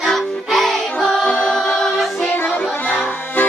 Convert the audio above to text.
Ей, бо ще молода.